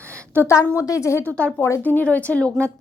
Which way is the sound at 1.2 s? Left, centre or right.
Left.